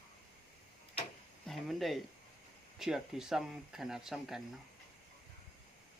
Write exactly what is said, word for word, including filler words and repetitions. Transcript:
ให้มันได้ เชือกที่ส่ำขนาดส่ำกันเนาะ